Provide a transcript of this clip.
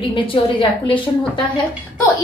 Premature ejaculation होता है। तो।